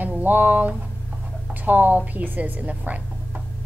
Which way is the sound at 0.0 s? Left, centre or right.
Right.